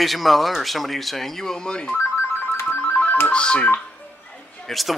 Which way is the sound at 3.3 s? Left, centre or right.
Centre.